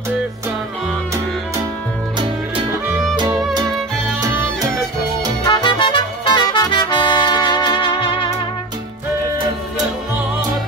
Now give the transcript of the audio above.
Es a nadie, cielito lindo, que a mí me sobra. Es el lunar.